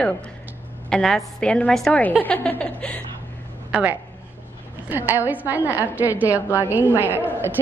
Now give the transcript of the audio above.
And that's the end of my story. Okay. I always find that after a day of vlogging, my